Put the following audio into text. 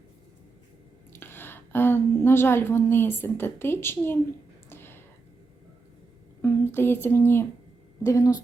На жаль, вони синтетичні. Здається, мені 90.